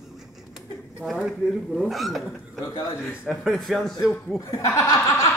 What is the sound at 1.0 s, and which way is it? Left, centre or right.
Speech, centre.